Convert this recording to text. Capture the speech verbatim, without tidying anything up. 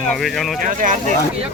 વેચાણો છે.